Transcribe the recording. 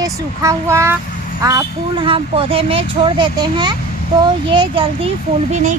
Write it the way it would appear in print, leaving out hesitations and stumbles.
सूखा हुआ फूल हम पौधे में छोड़ देते हैं तो ये जल्दी फूल भी नहीं।